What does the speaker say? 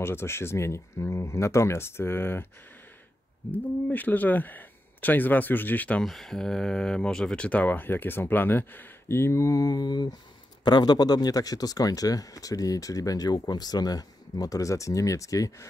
Może coś się zmieni. Natomiast no myślę, że część z Was już gdzieś tam może wyczytała, jakie są plany i prawdopodobnie tak się to skończy, czyli będzie ukłon w stronę motoryzacji niemieckiej.